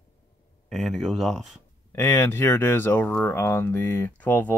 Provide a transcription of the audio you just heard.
And it goes off. And here it is over on the 12 volt.